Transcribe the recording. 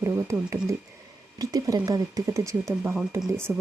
పురోగతి ఉంటుంది. వృత్తిపరంగా వ్యక్తిగత జీవితం బాగుంటుంది. శుభ.